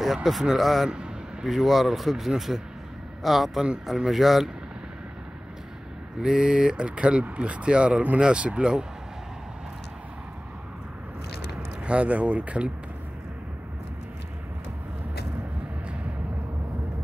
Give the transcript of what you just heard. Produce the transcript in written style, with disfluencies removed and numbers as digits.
يقفن الآن بجوار الخبز نفسه، أعطن المجال للكلب الاختيار المناسب له. هذا هو الكلب.